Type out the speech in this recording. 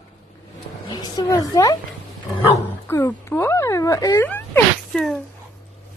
Dexter, what's that? Good boy, what is it, Dexter?